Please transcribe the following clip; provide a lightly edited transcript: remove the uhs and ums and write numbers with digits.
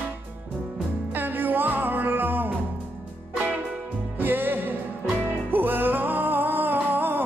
And you are alone. Yeah, well,